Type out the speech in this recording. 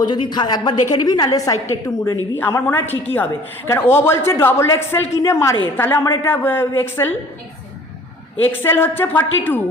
ও যদি একবার দেখে নিবি, নাহলে সাইডটা একটু মুড়ে নিবি। আমার মনে হয় ঠিকই হবে, কারণ ও বলছে ডবল এক্সেল কিনে মারে, তাহলে আমার এটা এক্সেল, এক্সেল হচ্ছে 42।